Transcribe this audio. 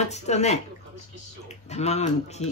餅とね、卵に。